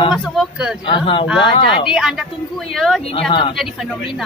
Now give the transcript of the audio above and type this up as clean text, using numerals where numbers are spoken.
Masuk vokal je. Jadi anda tunggu ya, ini akan menjadi fenomena.